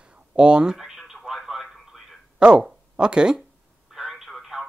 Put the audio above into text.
On. Connection to Wi-Fi completed. Oh, okay. Pairing to account.